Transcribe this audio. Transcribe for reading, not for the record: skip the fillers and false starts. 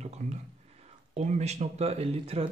.com'dan. 15.50.